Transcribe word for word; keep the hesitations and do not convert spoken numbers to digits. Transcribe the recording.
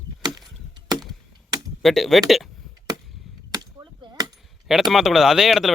வெட்டு வெட்டு. இடத்த மாற்றக்கூடாது, அதே இடத்துல.